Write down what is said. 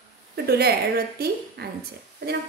കിട്ടൂലേ? 75. അതിനൊക്കെ.